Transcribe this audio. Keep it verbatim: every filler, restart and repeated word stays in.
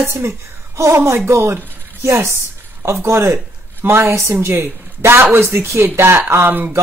To me. Oh my god. Yes, I've got it. My S M G. That was the kid that um got.